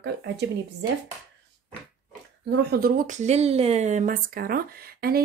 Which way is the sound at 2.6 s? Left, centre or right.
Right.